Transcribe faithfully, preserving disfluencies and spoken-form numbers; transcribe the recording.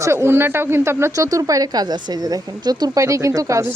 উন্নাটাও কিন্তু আপনার চতুর্পাইরে কাজ আছে, এই যে দেখেন চতুর্পাইরে কিন্তু কাজ।